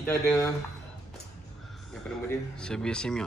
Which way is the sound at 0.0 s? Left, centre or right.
Centre.